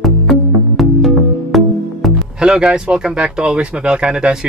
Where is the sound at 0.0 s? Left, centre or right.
Centre.